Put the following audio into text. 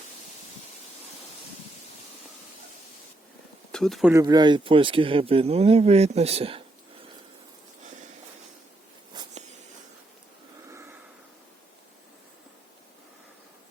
Тут полюбляють польські гриби, ну не виднося.